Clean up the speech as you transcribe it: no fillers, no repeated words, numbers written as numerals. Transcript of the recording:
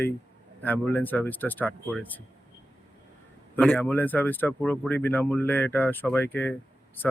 এই অ্যাম্বুলেন্স সার্ভিসটা স্টার্ট করেছি। তো এই অ্যাম্বুলেন্স সার্ভিসটা পুরোপুরি বিনামূল্যে, এটা সবাইকে।